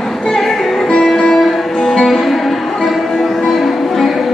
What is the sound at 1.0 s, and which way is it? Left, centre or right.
Music, centre.